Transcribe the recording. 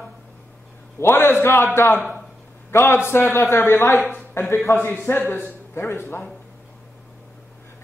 What has God done? God said, let there be light. And because he said this, there is light.